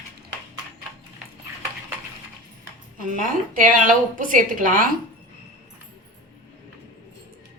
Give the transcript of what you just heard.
நம்ம தேவையான அளவு உப்பு சேர்த்துக்கலாம்.